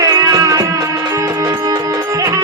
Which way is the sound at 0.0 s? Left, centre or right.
Right.